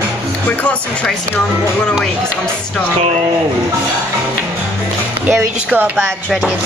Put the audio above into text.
We're concentrating on what we want to eat because I'm starving. Yeah, we just got our bags ready and